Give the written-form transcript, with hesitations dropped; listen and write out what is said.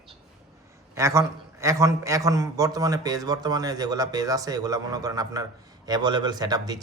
এখন এখন এখন বর্তমানে পেজ, বর্তমানে যেগুলা পেজ আছে এগুলা মনে করেন আপনার available set up দিচ্ছে।